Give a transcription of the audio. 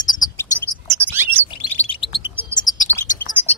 (no speech)